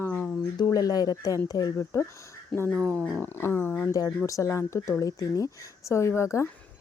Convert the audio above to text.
ಧೂಳೆಲ್ಲ ಇರುತ್ತೆ ಅಂತ ಹೇಳಿಬಿಟ್ಟು ನಾನು ಒಂದು 2-3 ಸಲ ಅಂತೂ ತೊಳಿತೀನಿ. ಸೊ ಇವಾಗ.